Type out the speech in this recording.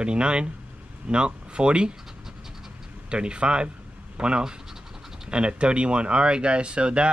39, no, 40, 35, one off, and a 31. All right, guys, so that